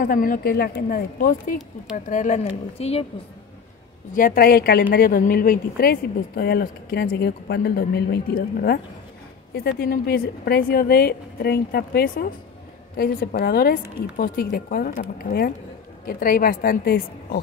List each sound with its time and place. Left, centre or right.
0.0 s a woman's voice: left
4.1 s speech: left